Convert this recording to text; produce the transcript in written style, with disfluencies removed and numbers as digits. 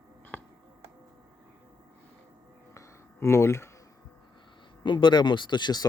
0. Ну, беремо 100 часа.